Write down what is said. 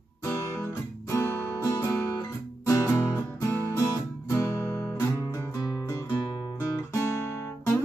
(no speech)